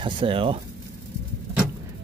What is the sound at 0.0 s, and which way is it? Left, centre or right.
Speech, right.